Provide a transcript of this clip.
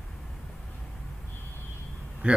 Yeah.